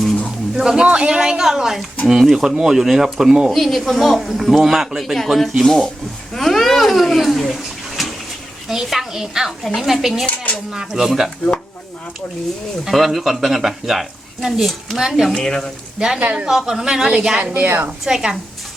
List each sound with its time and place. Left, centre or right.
0.5 s speech: centre
6.3 s a sound: centre
8.7 s a child's voice: centre
9.6 s speech: centre
10.2 s a sound: left
10.7 s speech: centre
12.8 s speech: centre
15.4 s speech: centre
16.0 s speech: centre
16.2 s speech: right
16.5 s speech: centre
17.5 s a woman's voice: right
18.0 s speech: centre